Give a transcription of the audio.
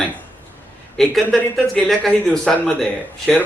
नाही. एकंदरीतच गेल्या काही दिवसांमध्ये शेअर